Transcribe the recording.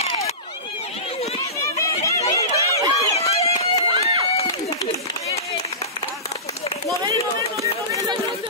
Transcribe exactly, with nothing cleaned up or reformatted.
Mover, mover, mover, mover.